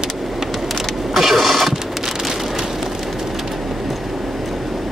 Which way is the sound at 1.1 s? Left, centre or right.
Centre.